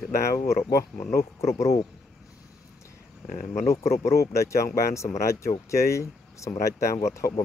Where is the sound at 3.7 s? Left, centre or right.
Left.